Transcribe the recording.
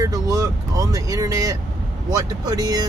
To look on the internet what to put in.